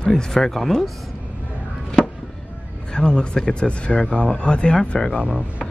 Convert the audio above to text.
Are these Ferragamos? Kind of looks like it says Ferragamo. Oh, they are Ferragamo.